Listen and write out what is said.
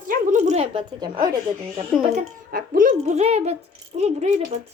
Bunu buraya batıracağım. Öyle dedim. Bir bakın. Bak bunu buraya bat. Bunu buraya da bat.